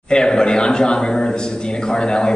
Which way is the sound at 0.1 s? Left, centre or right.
Centre.